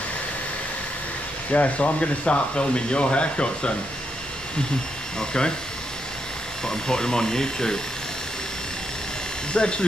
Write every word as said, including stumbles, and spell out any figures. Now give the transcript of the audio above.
Yeah, so I'm going to start filming your haircuts then. Okay. But I'm putting them on YouTube. It's actually.